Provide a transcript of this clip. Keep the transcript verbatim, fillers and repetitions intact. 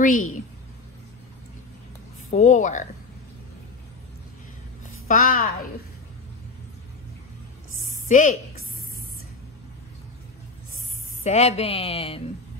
Three, four, five, six, seven.